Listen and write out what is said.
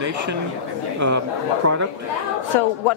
Product? So what